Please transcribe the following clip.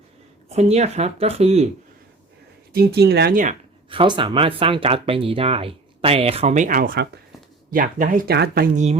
คนนี้ครับก็คือ จริงๆแล้วเนี่ยเขาสามารถสร้างการ์ดใบนี้ได้ แต่เขาไม่เอาครับ อยากได้การ์ดใบนี้